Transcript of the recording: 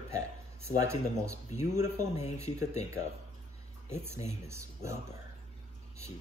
Pet, selecting the most beautiful name she could think of. Its name is Wilbur, she